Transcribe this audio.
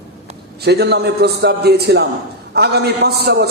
সেই জন্য আমি প্রস্তাব দিয়েছিলাম আগামী 5টা বছর।